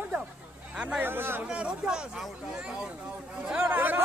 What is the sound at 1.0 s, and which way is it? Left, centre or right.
Speech, right.